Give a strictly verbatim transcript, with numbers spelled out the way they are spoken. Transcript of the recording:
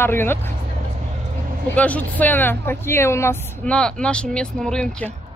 Рынок. Покажу цены, какие у нас на нашем местном рынке.